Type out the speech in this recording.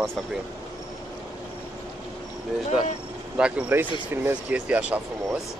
Asta cu el. Deci da, dacă vrei să-ți filmezi chestii așa frumos,